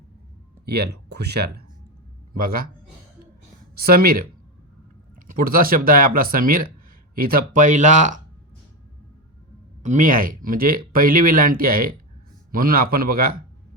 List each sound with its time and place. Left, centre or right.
0.6 s speech: right
3.8 s speech: right
5.3 s speech: right
9.8 s speech: right